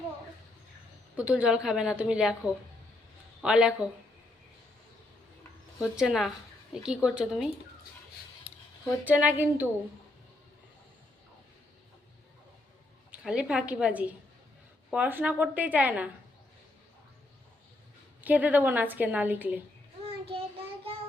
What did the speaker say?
পুতুল জল খাবে না, তুমি লেখো, অলেখো। হচ্ছে না, কি করছো তুমি? হচ্ছে না কিন্তু, খালি ফাঁকিবাজি, পড়াশোনা করতেই চায় না। খেতে দেবো না আজকে না লিখলে।